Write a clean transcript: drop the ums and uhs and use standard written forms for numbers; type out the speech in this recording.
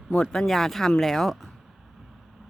หมดปัญญาทำแล้ว